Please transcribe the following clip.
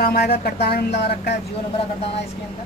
काम आएगा, करदाना हमने लगा रखा है, जियो नंबर करदाना इसके अंदर।